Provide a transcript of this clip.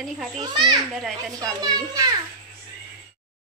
नहीं खाती, इसमें मैं रायता निकाल दूंगी।